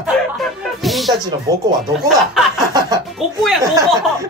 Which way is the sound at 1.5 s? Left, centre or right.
Centre.